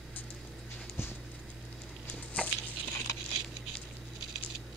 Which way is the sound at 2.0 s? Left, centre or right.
Left.